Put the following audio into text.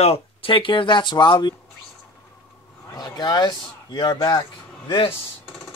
Take care of that, so I'll be... Alright guys, we are back. This